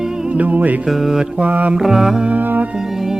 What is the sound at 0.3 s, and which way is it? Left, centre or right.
Music, right.